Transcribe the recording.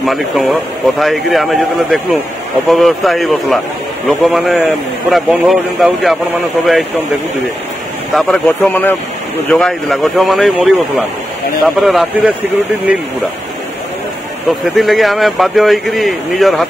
ମାଲିକ ସଂଘ କଥା ହେଇକିରି ଆମେ ଯେତେବେଳେ ଦେଖିଲୁ ଅପବ୍ୟବସ୍ଥା ହେଇ ବସଲା, ଲୋକମାନେ ପୁରା ଗନ୍ଧ ଯେନ୍ତା ହଉଛି, ଆପଣମାନେ ସବେ ଆଇଛନ୍ ଦେଖୁଥିବେ। ତାପରେ ଗଛ ମାନେ ଜଗା ହେଇଥିଲା, ଗଛ ମାନେ ବି ମରି ବସଲା। ତାପରେ ରାତିରେ ସିକ୍ୟୁରିଟି ନିଲ୍ ପୁରା। ତ ସେଥିଲାଗି ଆମେ ବାଧ୍ୟ ହେଇକିରି ନିଜର ହାତ।